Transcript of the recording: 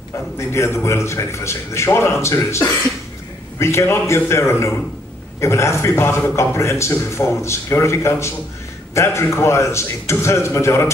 India and the world of the 21st century. The short answer is we cannot get there alone. It will have to be part of a comprehensive reform of the Security Council. That requires a two-thirds majority.